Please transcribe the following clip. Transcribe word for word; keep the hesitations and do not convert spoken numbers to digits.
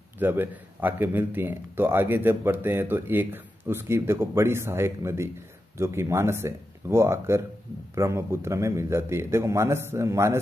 जब आके मिलती हैं तो आगे जब बढ़ते हैं तो एक उसकी देखो बड़ी सहायक नदी जो कि मानस है वो आकर ब्रह्मपुत्र में मिल जाती है। देखो मानस मानस।